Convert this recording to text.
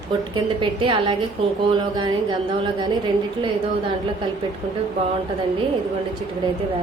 బొట్టు కింద పెట్టి అలాగే కుంకుమలో కానీ గంధంలో కానీ రెండిట్లో ఏదో దాంట్లో కలిపి పెట్టుకుంటే బాగుంటుందండి. ఇదిగోండి చిటికెడు అయితే.